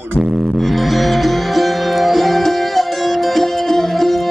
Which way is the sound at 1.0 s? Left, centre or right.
Centre.